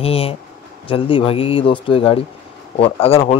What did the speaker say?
है, जल्दी भागेगी दोस्तों ये गाड़ी। और अगर।